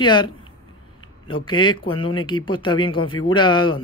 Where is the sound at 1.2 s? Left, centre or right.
Centre.